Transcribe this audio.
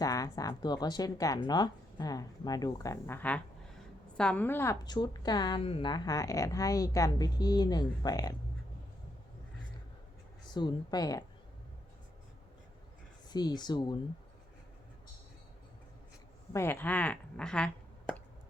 จ๋า3ตัวก็เช่นกันเนาะ มาดูกันนะคะ สำหรับชุดกันนะคะ แอดให้กันไปที่ 18 08 40 85 นะคะ